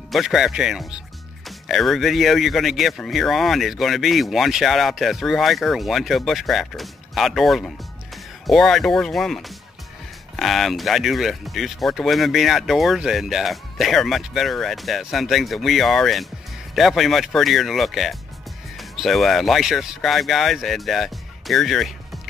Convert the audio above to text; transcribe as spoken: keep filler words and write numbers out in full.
Bushcraft channels. Every video you're gonna get from here on is gonna be one shout out to a thru hiker and one to a bushcrafter, outdoorsman, or outdoorswoman. Um, I do, do support the women being outdoors, and uh, they are much better at uh, some things than we are, and definitely much prettier to look at. So uh, like, share, subscribe, guys, and uh, here's your